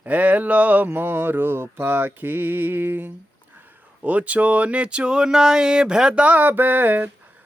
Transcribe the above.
এলো মরু পাখি। উঁচু নিচু নাই ভেদাভেদ।